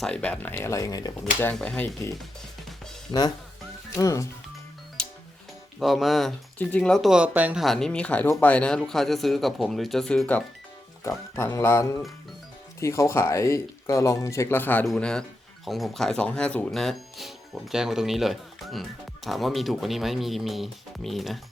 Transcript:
ใส่แบบไหนอะไรยังไง เดี๋ยวผมจะแจ้งไปให้อีกที นะ ต่อมาจริง ๆ แล้วตัวแปรงถ่านนี้มีขายทั่วไปนะ ลูกค้าจะซื้อกับผมหรือจะซื้อกับทางร้าน ที่เขาขายก็ลองเช็คราคาดูนะฮะของผมขาย 250 นะ ผมแจ้งไว้ตรงนี้เลย ถามว่ามีถูกกว่านี้ไหมมีนะ